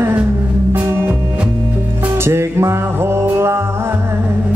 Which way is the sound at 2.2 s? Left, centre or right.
Right.